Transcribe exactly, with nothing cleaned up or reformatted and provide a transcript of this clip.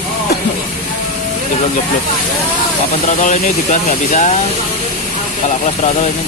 Jeblok-jeblok. Open throttle ini digas nggak bisa. Kalau close throttle ini.